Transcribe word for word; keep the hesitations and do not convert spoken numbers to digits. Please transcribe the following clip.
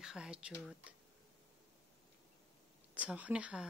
Хажууд цонхныхаа.